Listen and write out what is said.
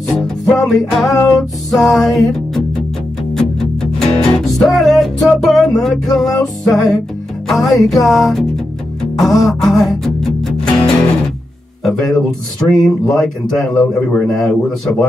From the outside. Started to burn the closer I got. Available to stream, like, and download everywhere now. We're the Survivors.